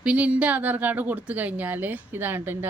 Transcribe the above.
പിന്നെ എന്റെ ആധാർ കാർഡ് കൊടുത്തു കഴിഞ്ഞാൽ ഇതാണ് കേട്ടോ എന്റെ.